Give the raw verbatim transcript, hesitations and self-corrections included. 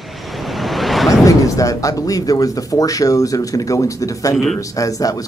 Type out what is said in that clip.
My thing is that I believe there was the four shows that it was gonna go into the Defenders mm-hmm. as that was.